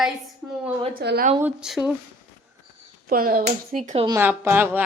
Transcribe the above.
Guys, હું હવે ચલાવું જ છું, પણ હવે શીખવ માપ આવે.